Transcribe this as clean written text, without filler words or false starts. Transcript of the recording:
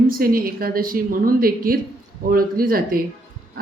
भीमसेनी एकादशी म्हणून देखील ओळखली जाते.